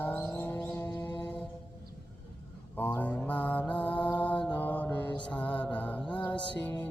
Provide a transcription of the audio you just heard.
얼마나 너를 사랑하시는지.